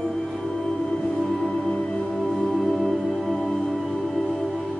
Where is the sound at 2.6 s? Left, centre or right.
Centre.